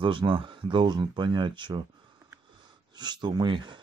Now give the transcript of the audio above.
Должен понять, что мы.